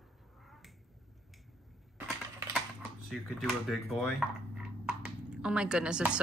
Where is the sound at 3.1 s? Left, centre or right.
Centre.